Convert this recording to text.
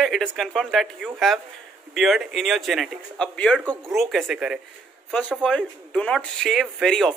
It is confirm that you have beard in your genetics. अब beard को grow कैसे करें? First of all, do not shave very often.